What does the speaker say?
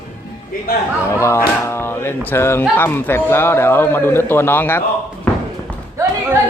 เดี๋ยวพอเล่นเชิงปั้มเสร็จแล้วเดี๋ยวมาดูเนื้อตัวน้องครับ